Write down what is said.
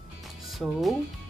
So,